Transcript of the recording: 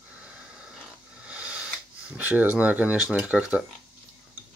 Вообще, я знаю, конечно, их как-то.